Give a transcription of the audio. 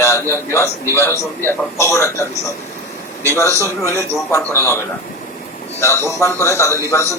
Viewers, লিভারের চর্বি এখন কমন একটা বিষয়। লিভারের চর্বি হলে ধূমপান করা যাবে না। যারা ধূমপান করে তাদের লিভারের চর্বি।